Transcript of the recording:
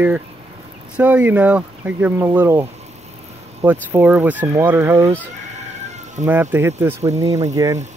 Here. So, you know, I give them a little what's for with some water hose. I'm gonna have to hit this with neem again.